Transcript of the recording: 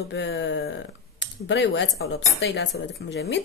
بريوات اولا بسطيلات ولا داك المجمد.